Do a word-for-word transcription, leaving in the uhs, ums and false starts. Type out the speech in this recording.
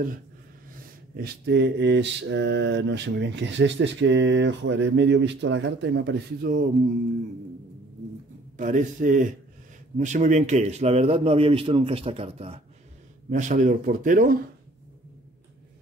Este es, eh, no sé muy bien qué es este, es que, joder, he medio visto la carta y me ha parecido, mmm, parece, no sé muy bien qué es, la verdad no había visto nunca esta carta. Me ha salido el portero.